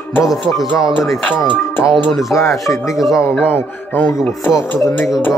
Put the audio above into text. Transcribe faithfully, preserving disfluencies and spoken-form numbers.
Motherfuckers all in their phone, all on this live shit, niggas all alone. I don't give a fuck cause a nigga gone.